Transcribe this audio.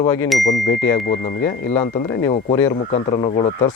ನೀವು ಬಂದು ಭೇಟಿ ಆಗ್ಬೋದು ನಮಗೆ. ಇಲ್ಲ ಅಂತಂದರೆ ನೀವು ಕೊರಿಯರ್ ಮುಖಾಂತರಗಳು.